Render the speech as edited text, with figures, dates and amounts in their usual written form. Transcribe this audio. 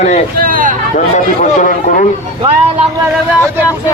মোমবাতি প্রজ্বলন করুন।